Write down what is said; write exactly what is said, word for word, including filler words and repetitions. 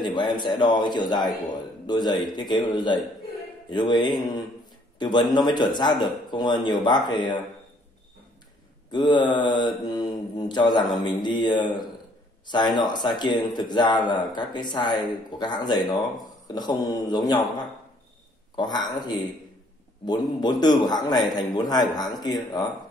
Thì bọn em sẽ đo cái chiều dài của đôi giày, thiết kế của đôi giày, thì lúc ấy tư vấn nó mới chuẩn xác được. Không nhiều bác thì cứ cho rằng là mình đi size nọ size kia, thực ra là các cái size của các hãng giày nó nó không giống nhau các bác. Có hãng thì bốn bốn tư của hãng này thành bốn hai của hãng kia đó.